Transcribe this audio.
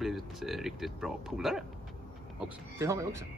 Blivit riktigt bra polare också. Det har vi också.